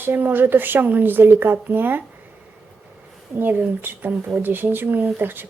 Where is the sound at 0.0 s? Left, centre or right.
Right.